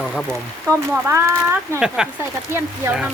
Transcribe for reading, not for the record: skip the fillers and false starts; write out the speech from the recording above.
ครับผม ต้มหม้อบักใหญ่ก็สิใส่กระเทียมเจียวนำ